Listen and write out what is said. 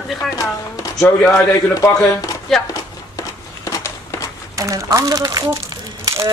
Die ga ik halen. Zou je die AED kunnen pakken? Ja. En een andere groep.